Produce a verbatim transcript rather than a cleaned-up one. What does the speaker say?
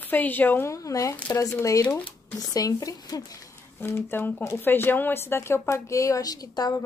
Feijão, né, brasileiro de sempre. Então, o feijão, esse daqui eu paguei, eu acho que tava